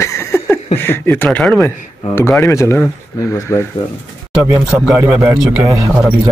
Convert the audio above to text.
इतना ठंड में? हाँ। तो गाड़ी में चल रहे हैं ना? नहीं, बस बाइक पे। तो अभी हम सब गाड़ी में बैठ चुके हैं और अभी।